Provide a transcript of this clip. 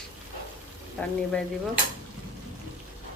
আর নিবাই দিব।